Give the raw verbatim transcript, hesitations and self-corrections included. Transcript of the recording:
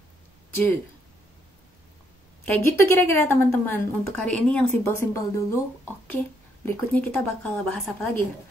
Ju. Kayak gitu kira-kira teman-teman. Untuk hari ini yang simple-simple dulu. Oke, berikutnya kita bakal bahas apa lagi ya?